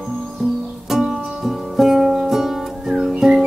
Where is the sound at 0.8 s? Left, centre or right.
Centre.